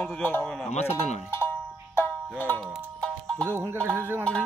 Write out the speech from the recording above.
আমার সাথে নয়। তোদের ওখানকার।